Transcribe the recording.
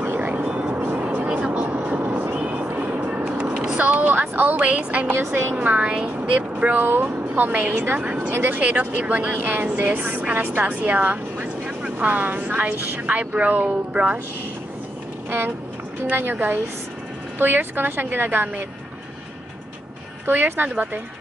Kilay. Ay, nako. So, as always, I'm using my Dipbrow Pomade in the shade of Ebony and this Anastasia eyebrow brush. And, tingnan nyo guys, 2 years ko na siyang ginagamit. 2 years na, diba, te?